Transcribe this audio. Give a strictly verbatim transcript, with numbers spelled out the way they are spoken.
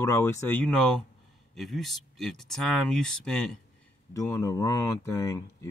Would always say, you know, if you if the time you spent doing the wrong thing,